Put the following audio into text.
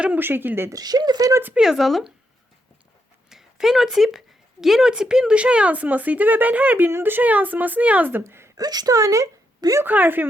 Bu şekildedir. Şimdi fenotipi yazalım. Fenotip genotipin dışa yansımasıydı ve ben her birinin dışa yansımasını yazdım. 3 tane büyük harfim.